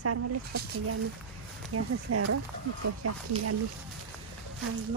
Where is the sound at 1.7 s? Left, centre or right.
Right.